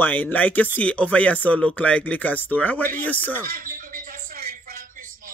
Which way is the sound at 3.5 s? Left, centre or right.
Right.